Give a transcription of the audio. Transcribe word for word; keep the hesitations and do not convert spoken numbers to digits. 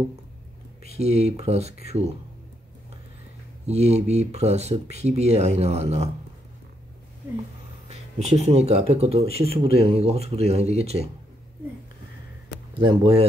피에이 플러스 Q 이에이비 플러스 피비의 I 나와, 안 나와? 네. 실수니까 앞에 것도 실수부도 영이고 허수부도 영이 되겠지? 네. 그 다음에 뭐 해야